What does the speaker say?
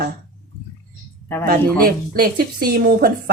แต่ว่า บัดนี้เลข 14 หมู่เพิ่น